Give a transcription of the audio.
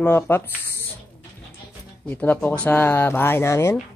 Mga paps, dito na po ako sa bahay namin.